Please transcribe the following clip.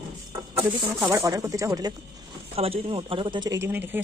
যদি কোনো খাবার অর্ডার করতে চাও, হোটেলে খাবার যদি তুমি অর্ডার করতে চাও, এই যেখানে লেখা।